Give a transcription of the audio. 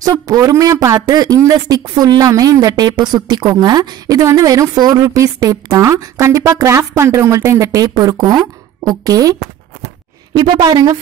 So பொறுமையாக பார்த்து இந்த ஸ்டிக் ஃபுல்லாமே இந்த டேப்பை சுற்றிக்கோங்க. இது வந்து வெறும் 4 ருபீஸ் டேப் தான். கண்டிப்பாக கிராஃப்ட் பண்ணுறவங்கள்ட்ட இந்த டேப் இருக்கும். ஓகே, இப்போ பாருங்க.